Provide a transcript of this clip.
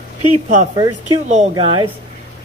Pea puffers, cute little guys.